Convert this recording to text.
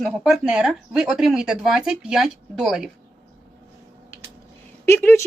Партнера ви отримуєте 25 доларів. Підключіть.